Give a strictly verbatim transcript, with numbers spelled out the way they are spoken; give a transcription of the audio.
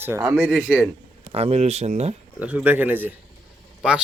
আমির হোসেন। আমির হোসেন না? দর্শক দেখেন এই যে।